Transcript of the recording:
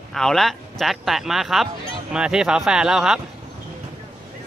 เอาละแจ็คแตะมาครับ มาที่ฝาแฝดแล้วครับ